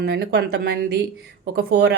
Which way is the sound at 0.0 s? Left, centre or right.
Right.